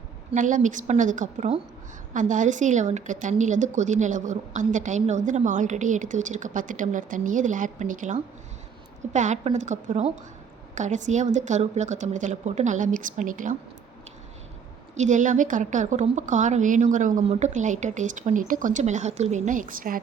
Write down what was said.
நல்லா மிக்ஸ் பண்ணதுக்கப்புறம் அந்த அரிசியில் இருக்க தண்ணியிலேருந்து கொதிநிலை வரும். அந்த டைமில் வந்து நம்ம ஆல்ரெடி எடுத்து வச்சுருக்க 10 டம்ளர் தண்ணியை இதில் ஆட் பண்ணிக்கலாம். இப்போ ஆட் பண்ணதுக்கப்புறம் கடைசியாக வந்து கருவேப்பிலை கொத்தமல்லி தழை போட்டு நல்லா மிக்ஸ் பண்ணிக்கலாம். இது எல்லாமே கரெக்டாக இருக்கும். ரொம்ப காரம் வேணுங்கிறவங்க மட்டும் லைட்டாக டேஸ்ட் பண்ணிவிட்டு கொஞ்சம் மிளகாத்தூள் வேணுன்னா எக்ஸ்ட்ரா ஆட்.